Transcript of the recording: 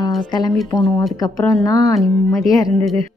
கிளம்பி போனோம். அதுக்கப்புறம் தான் நிம்மதியாக இருந்தது.